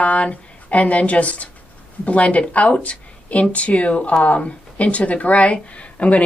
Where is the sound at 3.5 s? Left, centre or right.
Left.